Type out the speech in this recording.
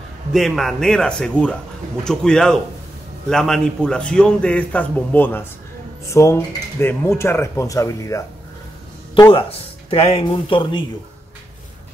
De manera segura. Mucho cuidado. La manipulación de estas bombonas son de mucha responsabilidad. Todas traen un tornillo.